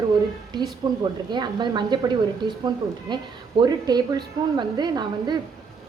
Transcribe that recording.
1 teaspoon போட்டிருக்கேன். அது மாதிரி மஞ்சப்பொடி 1 டீஸ்பூன் போட்டிருக்கேன். 1 டேபிள் ஸ்பூன் வந்து நான் வந்து